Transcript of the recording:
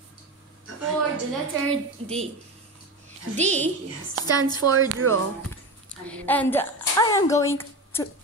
For the letter D. D stands for draw. And I am going to